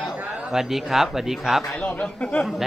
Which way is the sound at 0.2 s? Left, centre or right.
Centre.